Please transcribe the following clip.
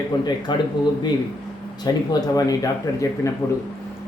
లేకుంటే కడుపు ఉబ్బి చనిపోతావని డాక్టర్ చెప్పినప్పుడు.